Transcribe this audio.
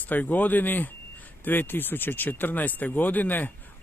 Godini 2014. godine.